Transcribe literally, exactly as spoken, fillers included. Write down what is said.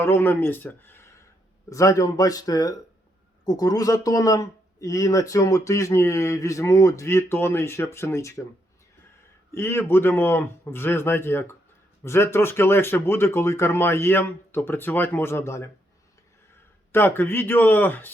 Ровному місці. Ззаді, он, бачите, кукуруза тона. І на цьому тижні візьму дві тони ще пшенички. І будемо вже, знаєте як, вже трошки легше буде, коли корма є, то працювати можна далі. Так, відео.